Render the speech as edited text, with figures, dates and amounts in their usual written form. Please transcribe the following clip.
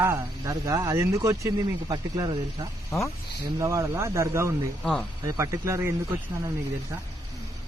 దర్గా అది ఎందుకు వచ్చింది మీకు పర్టికులర్ తెలుసా? వేములవాడలో దర్గా ఉంది, అది పర్టికులర్ ఎందుకు వచ్చిందన్నది మీకు తెలుసా?